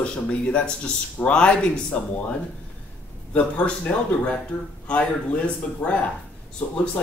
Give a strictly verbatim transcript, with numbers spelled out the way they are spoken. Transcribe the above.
Social media, that's describing someone. The personnel director hired Liz McGrath. So it looks like.